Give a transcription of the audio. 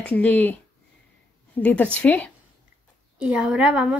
اللي درت فيه. Y ahora vamos.